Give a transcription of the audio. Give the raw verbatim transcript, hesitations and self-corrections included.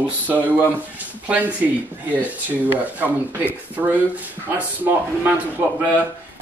So um, plenty here to uh, come and pick through. Nice smart mantel clock there.